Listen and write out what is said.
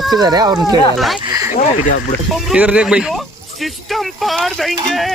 ಇದ್ದಾರೆ, ಅವ್ರನ್ನ ಕೇಳಿ ಎಲ್ಲ. इधर देख भाई.